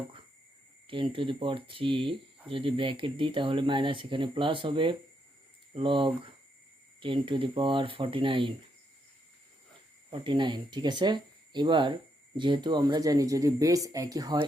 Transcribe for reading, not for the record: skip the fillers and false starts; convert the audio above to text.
10 to the power 3, যদি bracket দিই তাহলে মাইনাস, এখানে প্লাস হবে, log 10 to the power 49, 49, ঠিক আছে? এবার যেহেতু আমরা জানি যদি বেস একই হয়।